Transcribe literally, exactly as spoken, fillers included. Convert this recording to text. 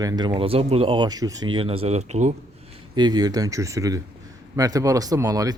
Endirim olacaq. Burada ağac gül üçün yer nəzərdə tutulub. Ev yerdən kürsülüdür. Mərtəbə arasında monolit.